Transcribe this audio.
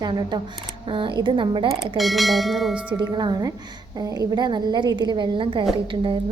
ആണ് കേട്ടോ. ഇത് നമ്മുടെ കയ്യിലുണ്ടായിരുന്ന റോസ് ചെടികളാണ്. ഇവിടെ നല്ല രീതിയിൽ വെള്ളം കയറിയിട്ടുണ്ടായിരുന്നു.